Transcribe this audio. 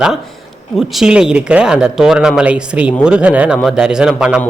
தான் உச்சியில் இருக்கிற அந்த தோரணமலை ஸ்ரீ முருகனை நம்ம தரிசனம் பண்ண.